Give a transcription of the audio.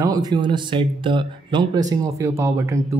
Now if you want to set the long pressing of your power button to